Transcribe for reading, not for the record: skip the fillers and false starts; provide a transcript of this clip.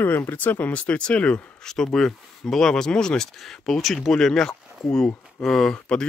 Прицепы мы с той целью, чтобы была возможность получить более мягкую подвеску.